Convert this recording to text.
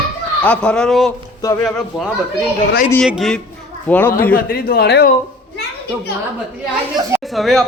આ ફરારો. તો હવે આપણે ભોણા બત્રીને ગવરાઈ દઈએ ગીત. ભોણો બત્રી દોડ્યો તો ભોળા બત્રી આવી. હવે.